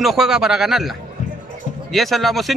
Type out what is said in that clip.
Uno juega para ganarla. Y esa es la emoción.